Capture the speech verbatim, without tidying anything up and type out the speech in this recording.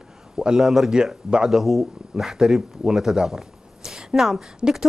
وأن لا نرجع بعده نحترب ونتدابر. نعم دكتور.